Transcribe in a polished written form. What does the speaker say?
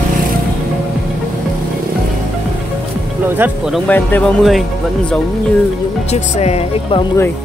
Nội thất của Dongfeng T30 vẫn giống như những chiếc xe X30.